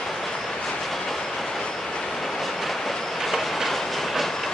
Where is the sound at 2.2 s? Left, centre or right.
Centre.